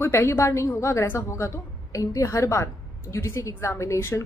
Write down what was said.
कोई पहली बार नहीं होगा, अगर ऐसा होगा तो एनटीए हर बार यूजीसी के एग्जामिनेशन।